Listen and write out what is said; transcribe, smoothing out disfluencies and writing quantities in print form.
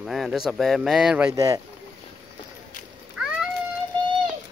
Man, that's a bad man right there.